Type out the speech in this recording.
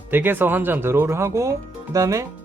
덱에서 한 장 draw를 하고 그 다음에.